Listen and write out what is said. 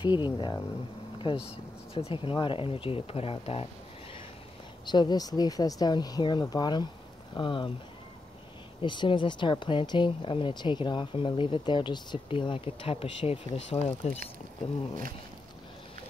Feeding them, because it's taking a lot of energy to put out that. So this leaf that's down here on the bottom, as soon as I start planting, I'm going to take it off. I'm going to leave it there just to be like a type of shade for the soil, because